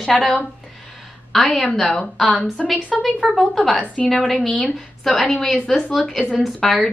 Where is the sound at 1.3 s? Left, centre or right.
Centre.